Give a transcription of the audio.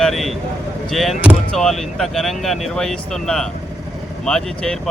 గారి జయంతి ఉత్సవాలు ఇంత ఘనంగా నిర్వహిస్తున్న మాజీ.